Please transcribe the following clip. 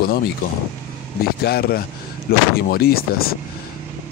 Económico, Vizcarra, los fujimoristas.